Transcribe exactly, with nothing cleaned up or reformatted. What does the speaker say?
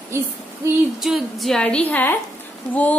इसकी जो जड़ी है वो।